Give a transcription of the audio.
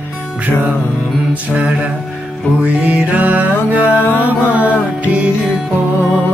গ্রাম ছাড়া ওই রাঙা মাটির পথ।